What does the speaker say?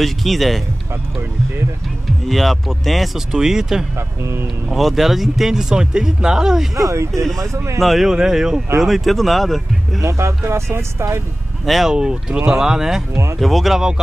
De 15, é. 4 corneteiras. E a potência, os Twitter. Tá com... O Rodela de entende som, entende nada. Não, eu entendo mais ou menos. Não, eu, né? Eu não entendo nada. Montado pela Sound Style. É, o truta lá, né? Eu vou gravar o carro.